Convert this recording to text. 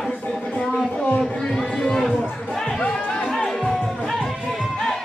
5, 4, 3, 2, 1.